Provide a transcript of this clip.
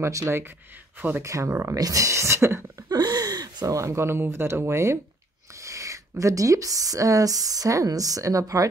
Much like for the camera, mateys. So I'm gonna move that away. The deep sense in a part.